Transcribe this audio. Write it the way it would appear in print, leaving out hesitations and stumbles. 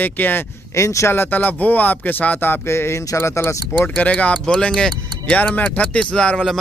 लेके आए, इंशाअल्लाह ताला वो आपके साथ आपके इंशाअल्लाह ताला सपोर्ट करेगा। आप बोलेंगे यार मैं 38,000 वाले।